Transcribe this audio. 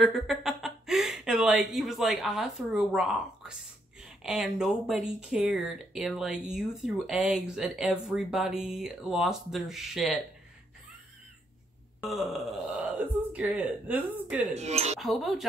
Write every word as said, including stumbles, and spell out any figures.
And like, he was like, I threw rocks and nobody cared. And like, you threw eggs and everybody lost their shit. Uh, this is good. This is good. Hobo